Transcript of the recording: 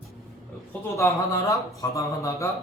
포도당 하나랑 과당 하나가.